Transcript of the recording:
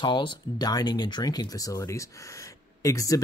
Halls, dining and drinking facilities, exhibit.